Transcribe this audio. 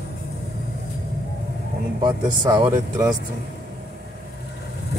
Quando bate essa hora é trânsito.